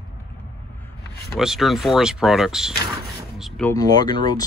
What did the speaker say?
Western Forest Products. I was building logging roads.